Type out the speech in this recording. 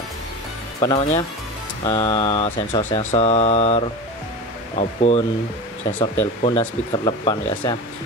Apa namanya? Sensor-sensor maupun sensor telepon dan speaker depan guys ya.